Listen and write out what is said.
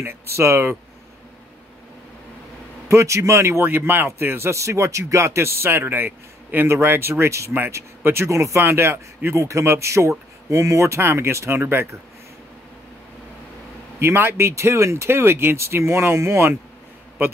It. So put your money where your mouth is. Let's see what you got this Saturday in the Rags to Riches match. But you're going to find out you're going to come up short one more time against Hunter Becker. You might be 2-2 against him one-on-one, but